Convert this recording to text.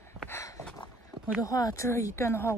我的话这一段的话。